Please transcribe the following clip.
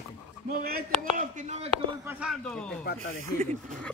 Movete vos, que no ves que voy pasando. Este pata de gilo.